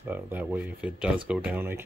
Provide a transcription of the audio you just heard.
That way, if it does go down, I